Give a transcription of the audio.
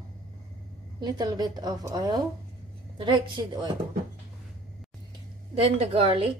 Little bit of oil, rapeseed oil. Then the garlic.